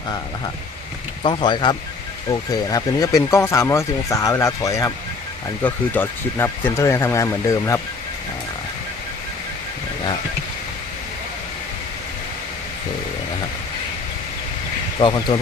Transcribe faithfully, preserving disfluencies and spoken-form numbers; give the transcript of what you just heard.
อ่านะฮะ ต้องถอยครับ โอเคนะครับตัวนี้จะเป็นกล้อง สามร้อยสิบ องศาเวลาถอยนะครับ อันนี้ก็คือจอดชิดนะครับ เซ็นเซอร์ยังทำงานเหมือนเดิมนะครับ อ่า นะฮะ โอเคนะฮะ ก็ control.